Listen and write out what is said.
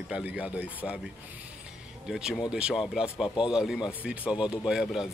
Tá ligado aí, sabe? De antemão, deixar um abraço pra Paula Lima City, Salvador, Bahia, Brasil.